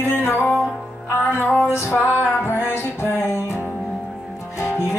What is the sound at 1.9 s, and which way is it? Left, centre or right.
Music, left.